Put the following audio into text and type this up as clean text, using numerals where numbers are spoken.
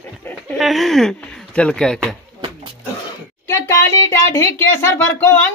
चल कह, कह। के काली दाढ़ी केसर भर को अंग।